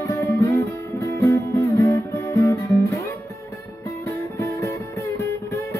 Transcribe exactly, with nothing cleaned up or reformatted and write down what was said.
(no speech)